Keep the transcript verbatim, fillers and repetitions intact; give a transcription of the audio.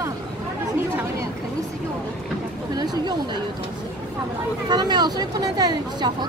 肯定强一点，肯定是用的，可能是用的一个东西。看到没有？所以不能在小猴。